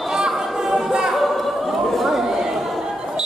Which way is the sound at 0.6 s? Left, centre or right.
Centre.